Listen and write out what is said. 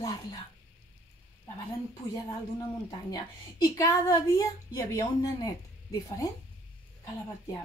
La varen pujar dalt d'una muntanya i cada dia hi havia un nanet diferent que la vetllava.